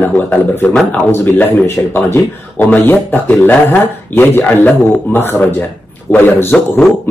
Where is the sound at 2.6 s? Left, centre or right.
Left.